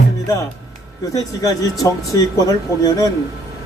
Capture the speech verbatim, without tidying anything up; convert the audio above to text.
입니다. 요새 제가 이 정치권을 보면은.